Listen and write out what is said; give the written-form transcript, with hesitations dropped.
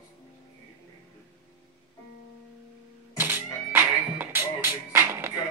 Got the game for them old niggas.